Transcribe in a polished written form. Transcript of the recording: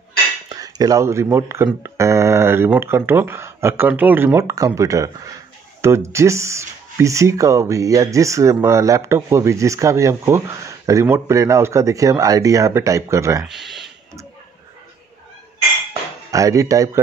Allow remote control और control remote computer. तो जिस पीसी का भी या जिस लैपटॉप को भी जिसका भी हमको रिमोट पे लेना उसका देखिए हम आईडी यहाँ पे टाइप कर रहे हैं। आईडी टाइप कर।